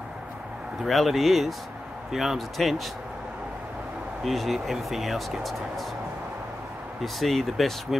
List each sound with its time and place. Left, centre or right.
0.8 s speech: centre
4.2 s speech: centre
7.0 s speech: centre